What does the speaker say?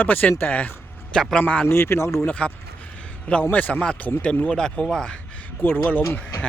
100%แต่จะประมาณนี้พี่น้องดูนะครับ เราไม่สามารถถมเต็มรั้วได้เพราะว่ากลัวรั้วล้ม